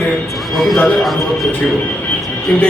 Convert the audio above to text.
প্রতি তাদের আনুগত্য ছিল। কিন্তু।